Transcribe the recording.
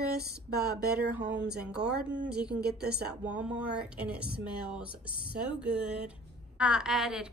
By Better Homes and Gardens. You can get this at Walmart and it smells so good. I added